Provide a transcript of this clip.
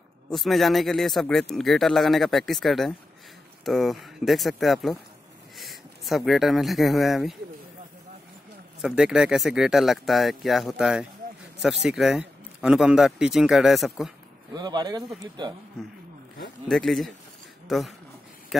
उसमें जाने के लिए सब ग्रेटर लगाने का प्रैक्टिस कर रहे हैं। तो देख सकते हैं आप लोग, सब ग्रेटर में लगे हुए हैं अभी। सब देख रहे हैं कैसे ग्रेटर लगता है, क्या होता है, सब सीख रहे हैं। अनुपम दा टीचिंग कर रहे हैं सबको, देख लीजिए। तो।